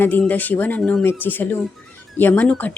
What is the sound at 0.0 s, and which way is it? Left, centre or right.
Speech, centre.